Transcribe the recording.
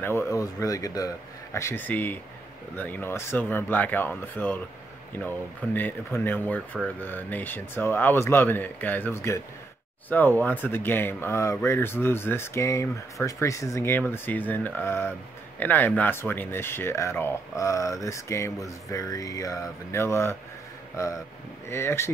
It was really good to actually see, you know, a silver and black out on the field, you know, putting in work for the nation. So I was loving it, guys. It was good. So on to the game. Raiders lose this game, first preseason game of the season, and I am not sweating this shit at all. This game was very vanilla. It actually